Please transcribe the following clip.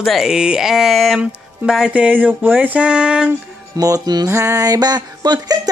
Dạy em bài thể dục buổi sáng. 1, 2, 3, 4.